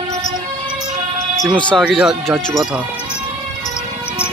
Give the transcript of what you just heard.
ये मुझसे आगे जा चुका था।